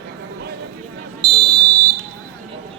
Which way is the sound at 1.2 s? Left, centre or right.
Centre.